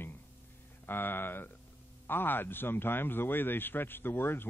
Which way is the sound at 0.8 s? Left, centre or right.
Left.